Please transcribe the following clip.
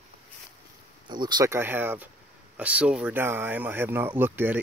It looks like I have a silver dime. I have not looked at it.